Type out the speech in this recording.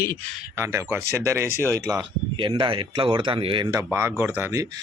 అంటే ఒక చెద్దరు వేసి ఇట్లా ఎండ ఎట్లా కొడుతుంది, ఎండ బాగా కొడుతుంది.